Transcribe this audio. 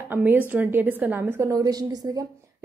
Amaze 28 इसका नाम है। इसका इनॉग्रेशन किसने किया?